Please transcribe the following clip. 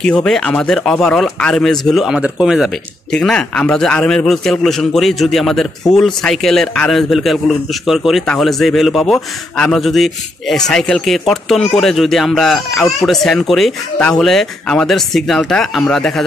কি হবে? আমাদের overall RMS value আমাদের কমে যাবে, ঠিক না? আমরা যদি RMS value calculation করি, যদি আমাদের ফুল সাইকেলের RMS value calculation করি, তাহলে যে ভ্যালু পাবো, আমরা যদি সাইকেলকে কর্তন করে যদি আমরা আউটপুটে সেন্ড করি, তাহলে আমাদের সিগন্যালটা আমরা দেখা।